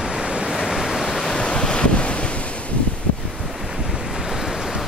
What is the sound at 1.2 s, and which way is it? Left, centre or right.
Waves, centre.